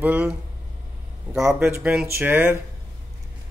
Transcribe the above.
Garbage bin, chair.